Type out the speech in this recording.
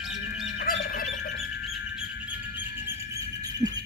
(no speech)